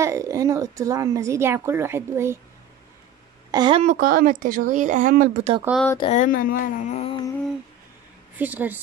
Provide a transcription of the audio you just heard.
هنا اطلاع المزيد، يعني كل واحد وإيه. اهم قوائم التشغيل، اهم البطاقات، اهم أنواع العناصر، مفيش غير.